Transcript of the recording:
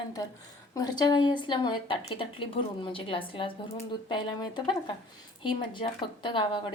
नंतर घरच्या गाई असल्यामुळे ताटली ताटली भरून, म्हणजे ग्लास ग्लास भरून दूध प्यायला मिळतं बरं का. ही मज्जा फक्त गावाकडे.